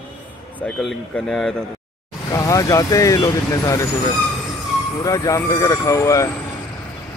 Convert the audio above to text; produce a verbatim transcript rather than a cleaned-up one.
Cycling करने आया था। कहाँ जाते हैं ये लोग इतने सारे सुबह, पूरा जाम करके रखा हुआ है।